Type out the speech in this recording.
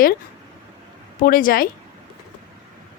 পড়ে যায়।